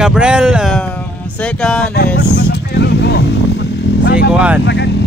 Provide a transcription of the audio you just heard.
Gabriel, second is si Juan.